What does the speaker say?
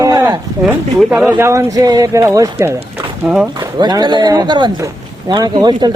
હવે જવાનું છે એ પેલા હોસ્ટેલ. હોસ્ટેલ શું કરવાનું છે? જાણે કે હોસ્ટેલ.